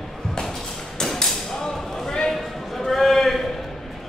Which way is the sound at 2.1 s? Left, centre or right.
Centre.